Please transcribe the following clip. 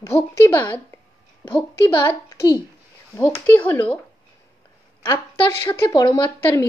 ভক্তিবাদ কি? ভক্তি হলো আত্মার সাথে পরমাত্মার।